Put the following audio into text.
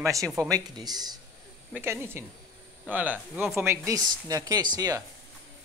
Machine for make this, make anything. Voila. You want for make this in the case here.